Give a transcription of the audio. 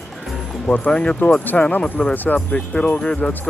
तो बताएंगे तो अच्छा है ना, मतलब ऐसे आप देखते रहोगे जज।